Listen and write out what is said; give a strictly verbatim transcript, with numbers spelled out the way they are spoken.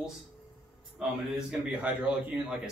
Um, and it is gonna be a hydraulic unit, like I